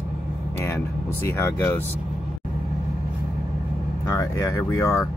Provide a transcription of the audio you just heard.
and we'll see how it goes. All right, yeah, here we are.